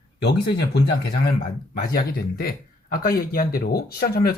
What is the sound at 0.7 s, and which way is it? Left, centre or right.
Speech, left.